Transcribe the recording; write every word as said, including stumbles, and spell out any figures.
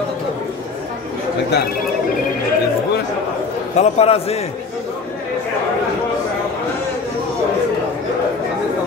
Como é que tá? Beleza? Fala, Parazinho.